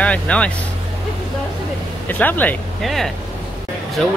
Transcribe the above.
Go, nice. It's lovely, yeah. It's all